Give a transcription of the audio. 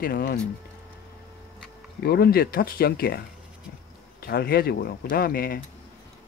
때는 요런 데 다치지 않게 잘 해야 되고요. 그 다음에.